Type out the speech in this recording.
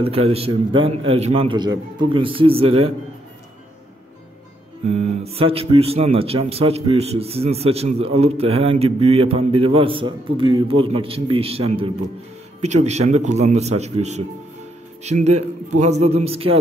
Kardeşlerim, ben Ercüment Hoca. Bugün sizlere saç büyüsünü anlatacağım. Saç büyüsü, sizin saçınızı alıp da herhangi bir büyü yapan biri varsa bu büyüyü bozmak için bir işlemdir bu. Birçok işlemde kullanılır saç büyüsü. Şimdi bu hazırladığımız kağıt.